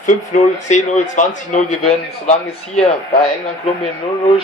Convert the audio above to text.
5-0, 10-0, 20-0 gewinnen. Solange es hier bei England-Kolumbien 0-0